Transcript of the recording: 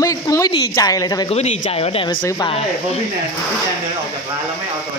กูไม่ดีใจเลยทำไมกูไม่ดีใจวะแนนไปซื้อปลา ใช่พอพี่แนนเดินออกจากร้านแล้วไม่เอาตัว